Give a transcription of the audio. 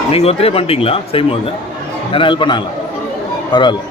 நீங்கள் ஒருத்தரே பண்ணிட்டீங்களா செய்யும்போது? யாரா ஹெல்ப் பண்ணாங்களா? பரவாயில்ல.